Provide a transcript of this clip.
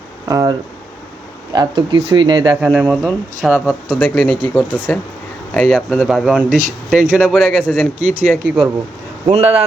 আর আর তো কিছুই নেই দেখানোর মতন। সারা পাত তো দেখলেনি কি করতেছে। এই আপনাদের ভাবে অন টেনশনে পড়ে গেছে যে কি থুয়া কি করবো, কোনটা।